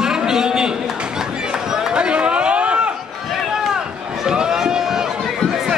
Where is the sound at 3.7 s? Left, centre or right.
Centre.